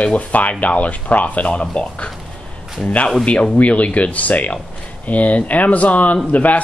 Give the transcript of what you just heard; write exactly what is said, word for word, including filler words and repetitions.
With five dollars profit on a book. And that would be a really good sale. And Amazon, the vast